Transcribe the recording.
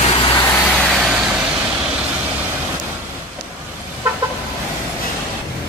(no speech)